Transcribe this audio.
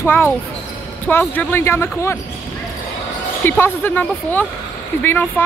12. 12 dribbling down the court. He passes to number 4. He's been on fire.